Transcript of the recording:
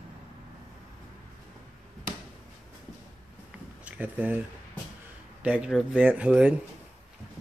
It's got the decorative vent hood.